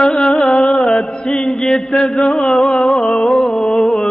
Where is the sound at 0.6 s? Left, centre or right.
Centre.